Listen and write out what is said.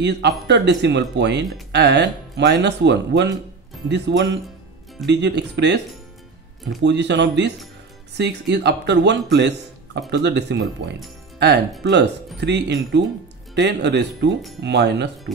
Is after decimal point and minus 1, 1, this one digit express the position of this 6 is after one place after the decimal point, and plus 3 into 10 raised to minus 2.